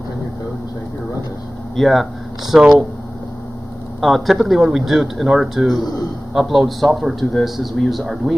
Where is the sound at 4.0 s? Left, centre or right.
Centre.